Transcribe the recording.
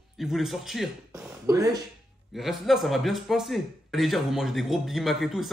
Il voulait sortir. Wesh. Mais reste là, ça va bien se passer. Allez dire, vous mangez des gros Big Mac et tout.